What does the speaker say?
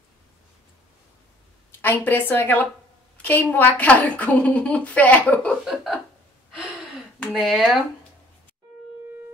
A impressão é que ela queimou a cara com um ferro, né?